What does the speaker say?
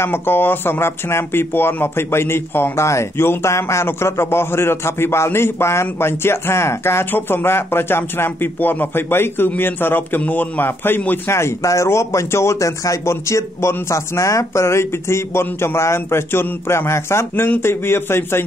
កម្មករសម្រាប់ឆ្នាំ2023នេះផងដែរ។ យោងតាមអនុក្រឹត្យរបស់រាជរដ្ឋាភិបាលនេះបានបញ្ជាក់ថា ការឈប់សម្រាកប្រចាំឆ្នាំ2023គឺមានសរុបចំនួន21ថ្ងៃ ដែលរាប់បញ្ចូលទាំងថ្ងៃបុណ្យជាតិ បុណ្យសាសនា ព្រះរាជពិធីបុណ្យចម្រើនព្រះជន្មព្រះមហាក្សត្រ និងទិវាផ្សេងៗ។